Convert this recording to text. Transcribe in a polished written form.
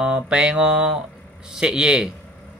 Pengo sik ye.